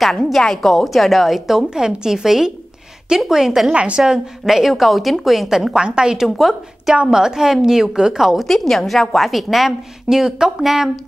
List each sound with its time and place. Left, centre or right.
0.0 s a woman's voice: centre
1.7 s a woman's voice: right
3.7 s a woman's voice: right
4.5 s a woman's voice: centre
5.7 s a woman's voice: right
6.4 s a woman's voice: centre
7.1 s a woman's voice: right
8.5 s a woman's voice: centre
10.0 s speech: centre
10.6 s a woman's voice: centre